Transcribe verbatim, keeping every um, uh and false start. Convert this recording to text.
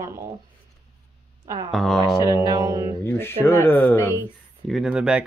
Normal. Oh, I should have known. You should have. Even in the back.